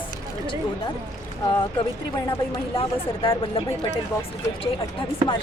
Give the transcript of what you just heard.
Owner. कवयित्री बहिणाबाई महिला व सरदार वल्लभभाई पटेल बॉक्स क्रिकेटचे 28 मार्च.